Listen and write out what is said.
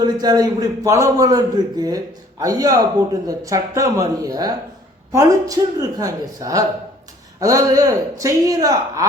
தொழிற்சாலை இப்படி பளபளன்னு இருக்கு. ஐயா போட்டு இந்த சட்டை மாதிரிய பளிச்சுன்னு இருக்காங்க சார். அதாவது செய்கிற